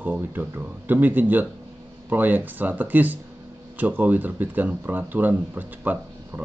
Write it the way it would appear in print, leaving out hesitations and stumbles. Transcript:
Widodo. Demi genjot proyek strategis, Jokowi terbitkan peraturan percepat.